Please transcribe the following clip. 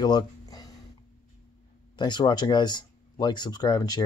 A look. Thanks for watching, guys. Like, subscribe, and share.